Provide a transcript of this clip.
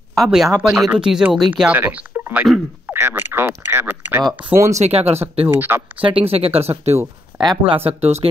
अब यहाँ पर ये तो चीज़ें हो गई कि आप फ़ोन से क्या कर सकते हो, सेटिंग से क्या कर सकते हो, ऐप उड़ा सकते हो, उसके।